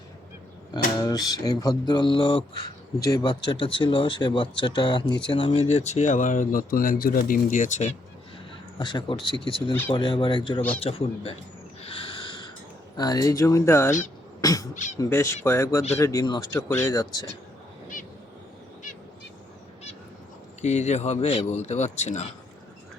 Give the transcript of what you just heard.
আর এই ভদ্রলোক যে বাচ্চাটা ছিল সে বাচ্চাটা নিচে নামিয়ে দিয়েছি, আবার নতুন এক জোড়া ডিম দিয়েছে। আশা করছি কিছুদিন পরে আবার এক জোড়া বাচ্চা ফুটবে। আর এই জমিদার বেশ কয়েকবার ধরে ডিম নষ্ট করে যাচ্ছে, কি যে হবে বলতে পারছি না।